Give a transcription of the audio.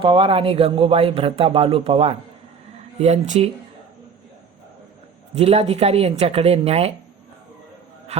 पवार आणि गंगूबाई भ्रता बालू पवार यांची जिल्हाधिकारी यांच्याकडे न्याय.